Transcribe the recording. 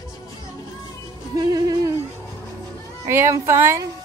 Are you having fun?